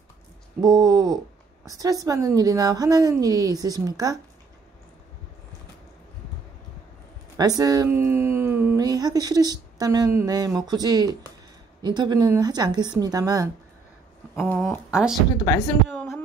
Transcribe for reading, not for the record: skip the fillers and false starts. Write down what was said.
뭐 스트레스 받는 일이나 화나는 일이 있으십니까? 말씀이 하기 싫으시다면 네, 뭐 굳이 인터뷰는 하지 않겠습니다만, 아라씨 그래도 말씀 좀 한.